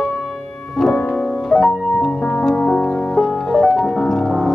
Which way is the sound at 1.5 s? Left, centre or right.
Centre.